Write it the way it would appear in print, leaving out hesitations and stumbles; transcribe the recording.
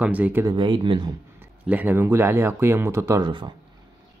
زي كده بعيد منهم، اللي إحنا بنقول عليها قيم متطرفة.